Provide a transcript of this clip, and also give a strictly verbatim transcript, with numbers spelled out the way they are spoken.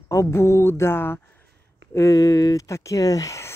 Obuda, yy, takie.